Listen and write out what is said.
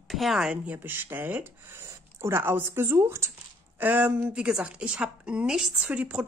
Perlen hier bestellt oder ausgesucht. Wie gesagt, ich habe nichts für die Produkte.